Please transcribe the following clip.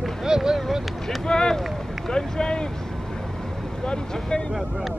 Defense! Sudden change. Sudden change.